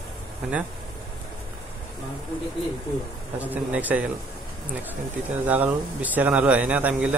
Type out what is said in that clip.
হয়নে? First next Ahil, next তেতিয়া যাক আৰু 20 ছেকেণ্ড আৰু আহে না টাইম গ'লে।